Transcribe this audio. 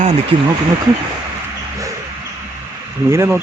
നിൽക്കുന്നു, നോക്ക് നോക്ക്, മീനെ നോക്ക്.